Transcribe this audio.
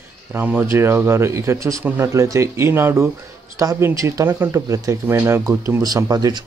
రామోజీరావు గారు. ఇక చూసుకున్నట్లయితే ఈనాడు స్థాపించి తనకంటూ ప్రత్యేకమైన గుర్తింపు సంపాదించు.